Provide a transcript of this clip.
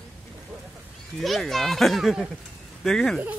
गिरेगा। देखिए ना।